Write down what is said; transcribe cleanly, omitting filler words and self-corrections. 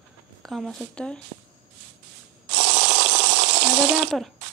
काम आ सकता है। आ जाते हैं यहाँ पर।